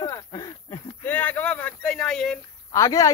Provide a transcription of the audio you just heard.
ए, अगवा भागते ही नहीं है। आगे।